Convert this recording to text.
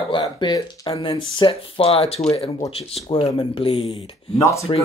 That bit and then set fire to it and watch it squirm and bleed. Not a good